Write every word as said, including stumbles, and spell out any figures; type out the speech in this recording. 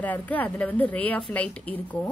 இருக்கு, அதுல வந்து ரே ஆஃப் லைட் இருக்கும்.